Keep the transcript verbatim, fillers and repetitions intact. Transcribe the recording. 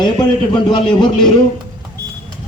భయపడేటటువంటి వాళ్ళు ఎవరు లేరు.